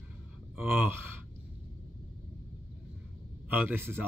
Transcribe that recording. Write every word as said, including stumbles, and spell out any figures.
Oh. Oh, this is